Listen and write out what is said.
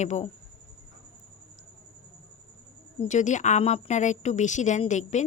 নেব। যদি আম আপনারা একটু বেশি দেন, দেখবেন।